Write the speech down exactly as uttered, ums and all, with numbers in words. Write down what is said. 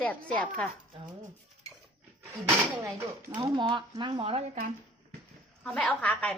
ซ่บแซ่บค่ะ เอา กินยังไงลูก เอาหมอนั่งหมอแล้วจัดการ เอาแม่เอาขาไก่